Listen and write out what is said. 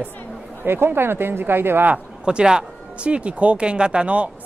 今回の展示会ではこちら地域貢献型の